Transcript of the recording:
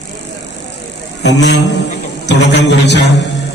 അന്ന് തുടക്കം കുറിച്ച.